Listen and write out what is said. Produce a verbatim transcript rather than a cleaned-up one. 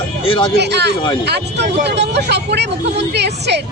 এর আগে কোনোদিন হয়নি। আজ তো উত্তরবঙ্গ সফরে মুখ্যমন্ত্রী এসছেন।